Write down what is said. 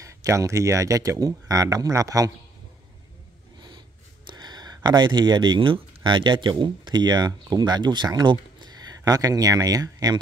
Trần thì gia chủ đóng la phong. Ở đây thì điện nước gia chủ thì cũng đã vô sẵn luôn. Ở căn nhà này á, em.